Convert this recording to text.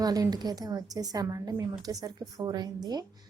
వాళ్ళ ఇంటికి అయితే వచ్చేసామండి. మేము వచ్చేసరికి 4 అయింది.